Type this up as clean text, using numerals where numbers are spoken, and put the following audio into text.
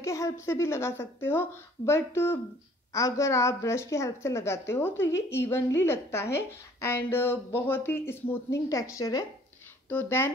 के हेल्प से भी लगा सकते हो, बट अगर आप ब्रश के हेल्प से लगाते हो तो ये इवनली लगता है एंड बहुत ही स्मूथनिंग टेक्सचर है। तो then.